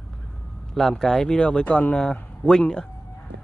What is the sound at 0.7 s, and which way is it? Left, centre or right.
A man's voice, centre.